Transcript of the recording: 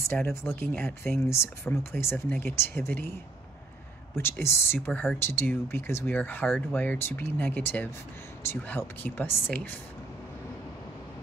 Instead of looking at things from a place of negativity, which is super hard to do because we are hardwired to be negative to help keep us safe.